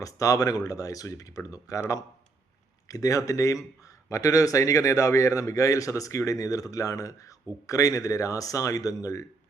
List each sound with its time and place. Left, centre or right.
0.0 s a man's voice: left